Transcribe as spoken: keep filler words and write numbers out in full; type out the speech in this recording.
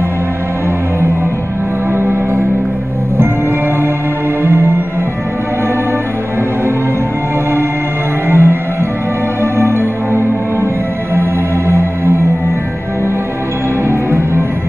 (no speech)